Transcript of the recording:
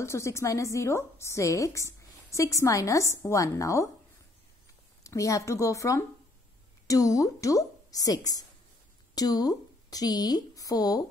So 6 minus 0, 6. 6 minus 1. Now we have to go from 2 to 6. 2, 3, 4,